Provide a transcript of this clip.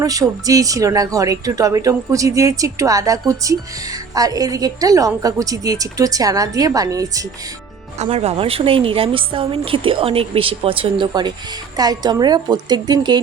সবজিই ছিল না ঘরে, একটু টমেটো কুচি দিয়েছি, একটু আদা কুচি, আর এদিকে একটা লঙ্কা কুচি দিয়েছি, একটু ছানা দিয়ে বানিয়েছি। আমার বাবার সোনা এই নিরামিষ চাউমিন খেতে অনেক বেশি পছন্দ করে, তাই তো আমরা প্রত্যেক দিনকেই।